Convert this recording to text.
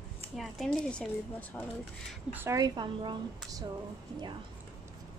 Yeah, I think this is a reverse holo. I'm sorry if I'm wrong, so yeah.